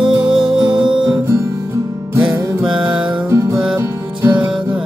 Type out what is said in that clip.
내 마음 아프잖아.